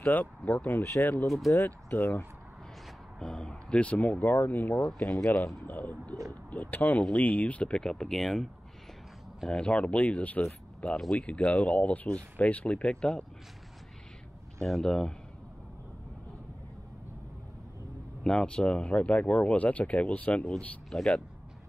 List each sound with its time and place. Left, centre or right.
0.0 s speech: left
1.2 s speech: centre
1.9 s speech: left
3.2 s speech: centre; by 4.7 s left
4.9 s speech: centre
9.5 s speech: centre
14.7 s speech: centre
18.2 s speech: centre
20.9 s speech: centre